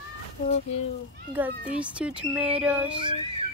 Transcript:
Two. Got these two tomatoes.